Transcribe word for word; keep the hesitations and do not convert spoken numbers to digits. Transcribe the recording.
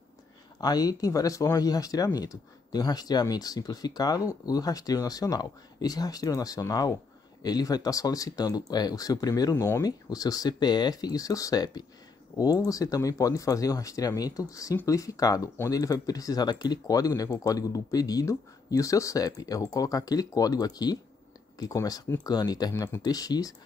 Aí tem várias formas de rastreamento. Tem o rastreamento simplificado e o rastreio nacional. Esse rastreio nacional, ele vai estar solicitando, é, o seu primeiro nome, o seu C P F e o seu C E P. Ou você também pode fazer o rastreamento simplificado, onde ele vai precisar daquele código, né, com o código do pedido e o seu C E P. Eu vou colocar aquele código aqui, que começa com C A N e termina com T X.